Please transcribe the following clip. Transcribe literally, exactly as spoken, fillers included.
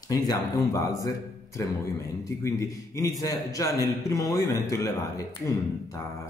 Iniziamo, è un valzer, tre movimenti, quindi inizia già nel primo movimento il levare un ta.